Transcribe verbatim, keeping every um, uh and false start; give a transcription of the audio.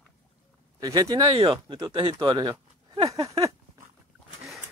Tem gente indo aí, ó, no teu território aí, ó.